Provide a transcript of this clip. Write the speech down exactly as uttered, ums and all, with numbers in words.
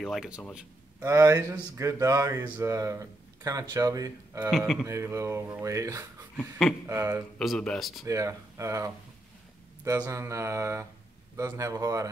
You like it so much? Uh, he's just a good dog. He's uh, kind of chubby, uh, maybe a little overweight. Uh, Those are the best. Yeah. Uh, doesn't uh, doesn't have a whole lot of